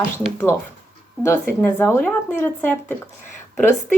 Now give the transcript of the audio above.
Домашній плов. Досить незаурядний рецептик, простий.